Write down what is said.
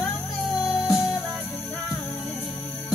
Cut me like a knife.